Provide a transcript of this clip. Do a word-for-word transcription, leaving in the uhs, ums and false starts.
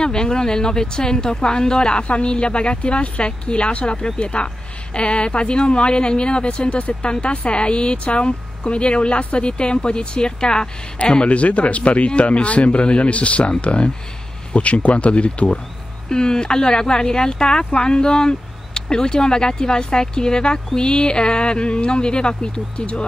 Avvengono nel Novecento, quando la famiglia Bagatti Valsecchi lascia la proprietà. Eh, Pasino muore nel millenovecentosettantasei, c'è un, come dire, un lasso di tempo di circa... Eh, no, ma l'esedra è sparita, mi sembra, negli anni sessanta, eh? O cinquanta addirittura. Mm, allora, guardi, in realtà quando l'ultimo Bagatti Valsecchi viveva qui, ehm, non viveva qui tutti i giorni.